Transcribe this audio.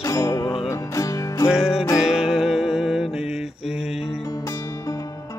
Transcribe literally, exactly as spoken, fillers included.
More than anything.